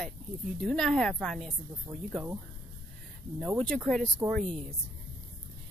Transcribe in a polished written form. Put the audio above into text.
If you do not have finances before you go, know what your credit score is.